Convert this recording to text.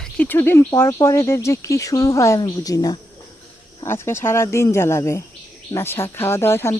কিছুদিন পর পর এদের যে কি শুরু হয় আমি বুঝি না। আজকে সারা দিন জ্বালাবে না, খাওয়া দাওয়া শান্তি।